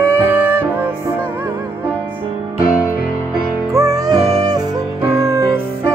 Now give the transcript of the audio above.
Innocence, grace and mercy.